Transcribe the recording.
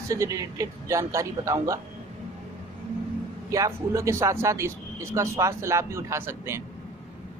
से रिलेटेड जानकारी बताऊंगा कि आप फूलों के साथ साथ इसका स्वास्थ्य लाभ भी उठा सकते हैं।